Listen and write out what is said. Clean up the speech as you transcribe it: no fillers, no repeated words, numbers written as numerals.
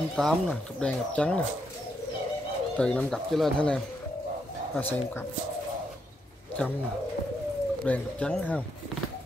8 nè, cặp đen cặp trắng nè. Từ 5 cặp trở lên hả anh em. 3 xe cặp trăm nè, cặp đen cặp trắng ha không.